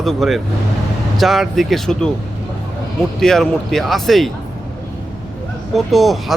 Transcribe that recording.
জাদুঘরের চারদিকে শুধু মূর্তি আর মূর্তি আছেই। কত।